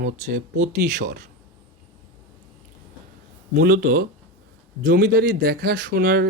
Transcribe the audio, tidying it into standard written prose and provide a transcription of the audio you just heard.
হচ্ছে পতিসর। মূলত জমিদারি দেখাশোনার